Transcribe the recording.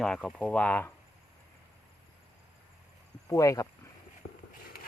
ยอดก็เพราะว่า ป่วยครับ